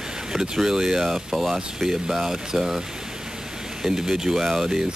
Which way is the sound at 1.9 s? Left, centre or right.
Centre.